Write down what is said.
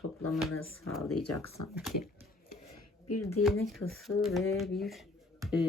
Toplamanı sağlayacak sanki. Bir değnek ası ve bir